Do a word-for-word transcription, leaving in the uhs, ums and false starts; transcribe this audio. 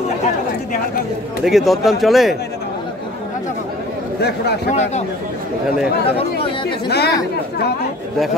এটা কি দরদাম চলে? এখানে একটা দেখা।